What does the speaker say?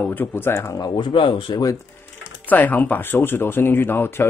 我就不在行了，我是不知道有谁会在行把手指头伸进去，然后挑。